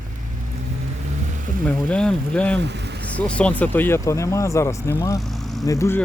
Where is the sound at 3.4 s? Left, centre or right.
Centre.